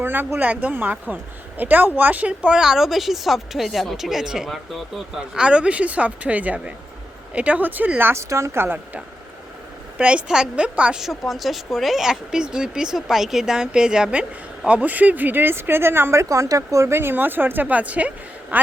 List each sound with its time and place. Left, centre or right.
0.0 s speech: right
10.0 s speech: centre
11.0 s speech: centre; by 16.2 s right
16.3 s a man's voice: right